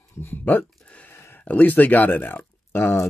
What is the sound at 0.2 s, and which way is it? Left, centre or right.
Speech, left.